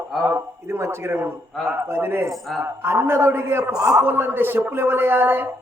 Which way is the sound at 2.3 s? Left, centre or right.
Centre.